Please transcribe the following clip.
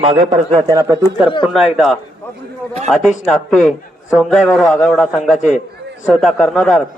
मागे परतला, त्यांना प्रत्युत्तर पुन्हा एकदा आतिश नागपे, सोमजाई बरोबर आगरवाडा संघाचे स्वतः कर्णधार.